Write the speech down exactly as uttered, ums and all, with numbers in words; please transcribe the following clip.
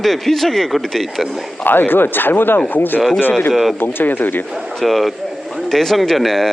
근데 비석에 그렇게 돼 있던데. 아니 그거 잘못하면 공수 저, 저, 공수들이 저- 멍청해서 그래요. 저 대성전에.